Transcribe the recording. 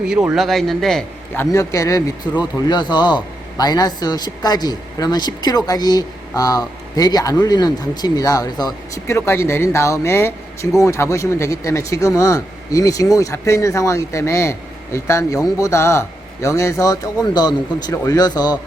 위로 올라가 있는데 압력계를 밑으로 돌려서 마이너스 10까지, 그러면 10kg까지 벨이 안 울리는 장치입니다. 그래서 10kg까지 내린 다음에 진공을 잡으시면 되기 때문에 지금은 이미 진공이 잡혀 있는 상황이기 때문에 일단 0보다 0에서 조금 더 눈금치를 올려서.